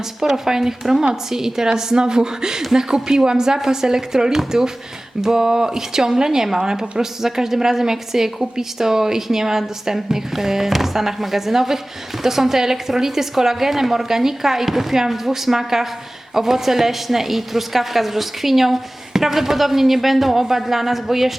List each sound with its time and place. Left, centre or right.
0.3 s speech: centre